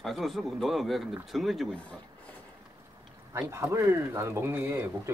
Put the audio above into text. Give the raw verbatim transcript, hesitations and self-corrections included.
아, 손 쓰고 너는 왜 근데 등을 지고 있는 거야? 아니, 밥을 나는 먹는 게 목적.